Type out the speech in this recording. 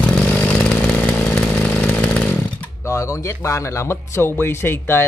Rồi con Z3 này là Mitsubishi T.